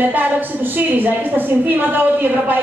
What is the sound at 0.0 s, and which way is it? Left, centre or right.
A woman's voice, right.